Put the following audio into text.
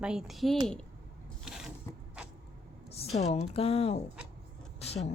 ไปที่ 29 2